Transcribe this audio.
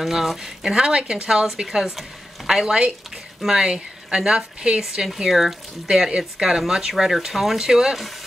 And how I can tell is because I like my enough paste in here that it's got a much redder tone to it.